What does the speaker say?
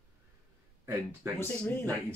And Was it really?